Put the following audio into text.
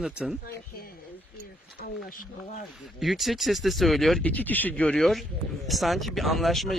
Anlatın. Sanki bir anlaşma var gibi. Yüksek sesle söylüyor. İki kişi görüyor. Sanki bir anlaşma.